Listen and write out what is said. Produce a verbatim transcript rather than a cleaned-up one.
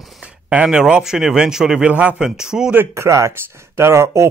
And eruption eventually will happen through the cracks that are open.